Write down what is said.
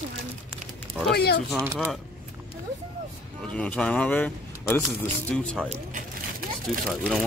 Oh, that's the 2 times hot. What you gonna try them out, baby? Oh, this is the stew type. Stew type. We don't